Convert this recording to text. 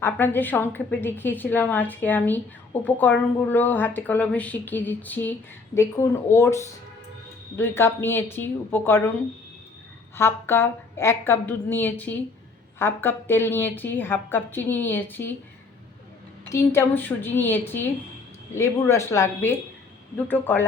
আপনাদের সংক্ষেপে দেখিয়েছিলাম, আজকে আমি উপকরণগুলো হাতে কলমে শিখিয়ে দিচ্ছি। দেখুন, ওটস 2 কাপ নিয়েছি উপকরণ, half cup 1 cup দুধ নিয়েছি, হাফ কাপ তেল নিয়েছি, হাফ কাপ চিনি নিয়েছি, 3 চামচ সুজি নিয়েছি, লেবুর রস লাগবে, দুটো কলা।